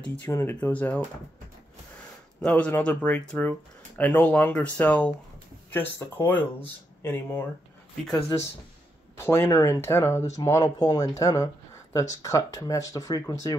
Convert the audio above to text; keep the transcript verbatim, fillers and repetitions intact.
Detune it, it goes out. That was another breakthrough. I no longer sell just the coils anymore because this planar antenna, this monopole antenna that's cut to match the frequency.